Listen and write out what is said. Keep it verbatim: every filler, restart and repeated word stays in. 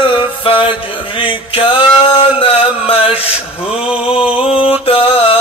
الفجر كان مشهودا.